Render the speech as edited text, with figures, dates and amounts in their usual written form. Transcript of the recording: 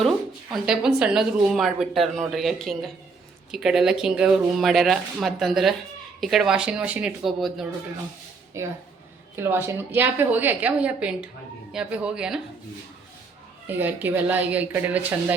ಅವರು ಒಂದು ಟೈಪ್ ಒಂದು ಸಣ್ಣದು ರೂಮ್ ಮಾಡಿಬಿಟ್ಟಾರ ನೋಡ್ರಿ. ಈಗ ಕಿಂಗ ಈ ಕಡೆ ಎಲ್ಲ ಕಿಂಗ ರೂಮ್ ಮಾಡ್ಯಾರ. ಮತ್ತಂದ್ರೆ ಈ ಕಡೆ ವಾಷಿಂಗ್ ಮಷಿನ್ ಇಟ್ಕೋಬೋದು ನೋಡ್ರಿ ನಾವು. ಈಗ ಕೆಲವು ವಾಷಿಂಗ್ यहाँ पे हो गया क्या भैया? पेंट यहाँ पे हो गया ना? ಈಗ ಇವೆಲ್ಲ ಈಗ ಈ ಕಡೆ ಎಲ್ಲ ಚಂದ.